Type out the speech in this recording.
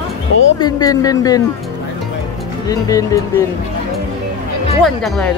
โอ้บินบินบินบิน บินบินบินบิน อ้วนจังเลย